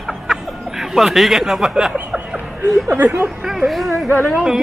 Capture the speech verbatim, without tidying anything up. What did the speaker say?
Patay ka na pala. Sabi mo, eh, galing ako.